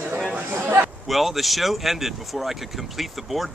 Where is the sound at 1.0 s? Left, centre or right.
Centre.